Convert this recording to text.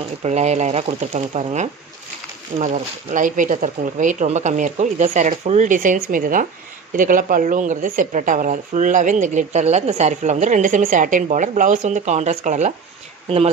இப்போ லேயர் லேயராக கொடுத்துருப்பாங்க பாருங்கள். இந்த மாதிரி தான் இருக்கும். லைட் வெயிட்டாக தான் இருக்கும். உங்களுக்கு வெயிட் ரொம்ப கம்மியாக இருக்கும். இதை சாரியோட ஃபுல் டிசைன்ஸ் மீது தான். இதுக்கெல்லாம் பல்லுங்கிறது செப்பரேட்டாக வராது. ஃபுல்லாகவே இந்த கிளிட்டரில் இந்த சாரி ஃபுல்லாக வந்து ரெண்டு சைடுமே சாட்டின் பார்டர், ப்ளவுஸ் வந்து கான்ட்ராஸ்ட் கலரில் இந்த மாதிரி.